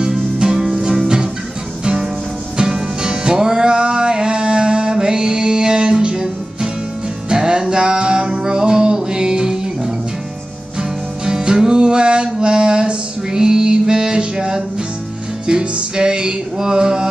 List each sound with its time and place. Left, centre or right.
2.5 s music: right
3.6 s music: right
10.8 s music: right